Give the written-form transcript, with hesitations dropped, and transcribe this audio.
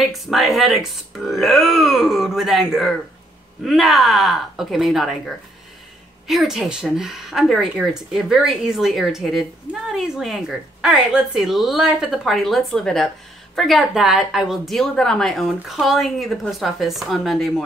Makes my head explode with anger. Nah. Okay, maybe not anger. Irritation. I'm very easily irritated, not easily angered. All right, let's see. Life at the party. Let's live it up. Forget that. I will deal with it on my own. Calling the post office on Monday morning.